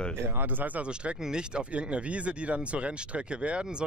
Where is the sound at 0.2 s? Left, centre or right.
Right.